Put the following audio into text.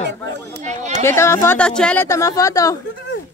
¿Quién toma fotos, Chele? Toma fotos.